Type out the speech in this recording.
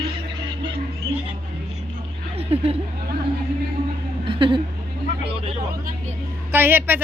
ก็เฮ็ดไป